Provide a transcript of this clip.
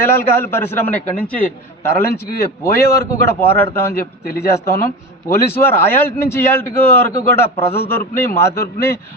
Alcohol పరిశ్రమను ఇక్కడి నుంచి తరలించి పోయే వరకు కూడా పోరాడతామని చెప్పి తెలియజేస్తా ఉన్నాం. పోలీసు వారు ఆయాల్టి నుంచి ఇయాల్టి వరకు కూడా ప్రజల తరపుని మా తరపుని.